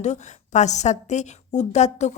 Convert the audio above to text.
পাশ্চাত্যে উদাত্ত।